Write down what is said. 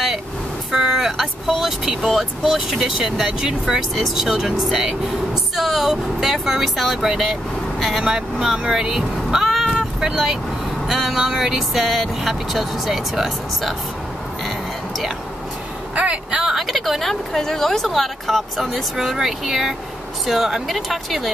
For us Polish people, it's a Polish tradition that June 1st is Children's Day. So, therefore we celebrate it. And my mom already, red light. And my mom already said Happy Children's Day to us and stuff. And yeah. Alright, now I'm gonna go now because there's always a lot of cops on this road right here. So I'm gonna talk to you later.